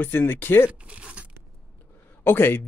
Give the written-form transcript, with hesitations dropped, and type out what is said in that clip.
Within the kit. Okay,